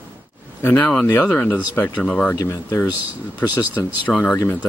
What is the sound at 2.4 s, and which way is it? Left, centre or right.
Speech, left.